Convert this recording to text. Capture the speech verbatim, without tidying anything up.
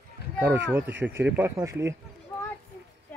Короче, вот еще черепах нашли.